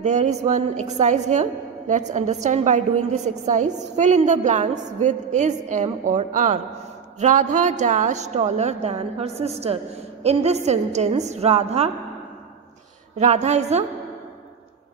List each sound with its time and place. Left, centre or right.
0.0 s a woman's voice: right
13.2 s a woman's voice: right